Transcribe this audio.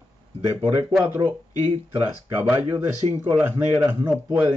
D por E4 y tras caballo D5 las negras no pueden.